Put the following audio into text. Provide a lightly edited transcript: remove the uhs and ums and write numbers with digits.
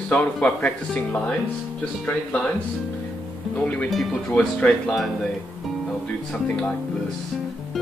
Start off by practicing lines, just straight lines. Normally when people draw a straight line, they'll do something like this.